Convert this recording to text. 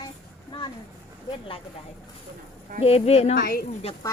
นอนเว้นหลายก็ได้ อย่าเอ็ดเวะเนาะ ไปอยากไป